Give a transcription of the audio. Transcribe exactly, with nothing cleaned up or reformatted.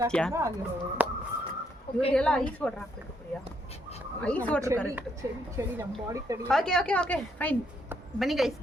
ಇವರಿಗೆಲ್ಲ ice water ಹಾಕ್ಬೇಕು Priya, ice water correct. ಚಳಿ ಚಳಿ ನಮ್ಮ body. Okay okay okay fine, ಬನ್ನಿ ಗೈಸ್.